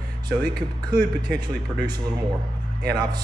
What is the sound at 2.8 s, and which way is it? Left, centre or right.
Speech, centre.